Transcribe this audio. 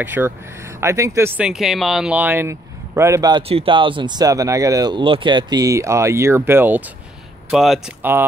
I think this thing came online right about 2007. I got to look at the year built, but